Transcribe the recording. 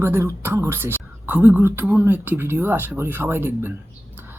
উত্থান ঘটছে। খুবই গুরুত্বপূর্ণ একটি ভিডিও, আশা করি সবাই দেখবেন।